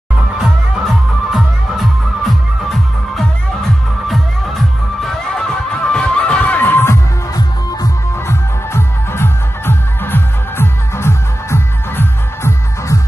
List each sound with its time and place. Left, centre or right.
0.4 s music: centre
5.9 s music: centre
8.3 s music: left